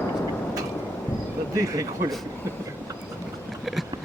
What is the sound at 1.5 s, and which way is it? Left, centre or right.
Speech, right.